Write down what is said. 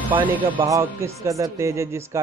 पानी का बहाव किस कदर तेज है, जिसका।